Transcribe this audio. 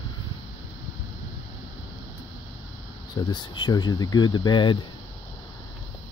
So this shows you the good, the bad.